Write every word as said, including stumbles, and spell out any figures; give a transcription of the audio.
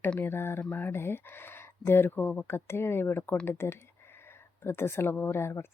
ನೀರಾರು ಮಾಡಿ ದೇವ್ರಿಗೆ ಹೋಗ್ಬೇಕಂತೇಳಿ ಬೇಡ್ಕೊಂಡಿದ್ದೆ ರೀ. ಪ್ರತಿ ಸಲ ಒಬ್ಬೊಬ್ರು ಯಾರು ಬರ್ತಾರೆ.